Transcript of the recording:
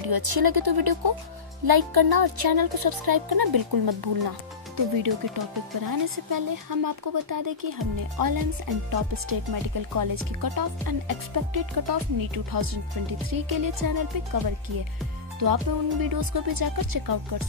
Video अच्छी लगे तो वीडियो को लाइक करना और चैनल को सब्सक्राइब करना बिल्कुल मत भूलना। तो वीडियो के टॉपिक पर आने से पहले हम आपको बता दें कि हमने all AIIMS and top state medical college की cut off and expected cut off NEET 2023 के लिए चैनल पे कवर किए, तो आप उन वीडियोस को भी जाकर चेकआउट कर।